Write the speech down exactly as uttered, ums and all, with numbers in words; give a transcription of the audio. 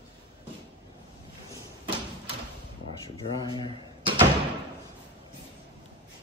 Washer dryer.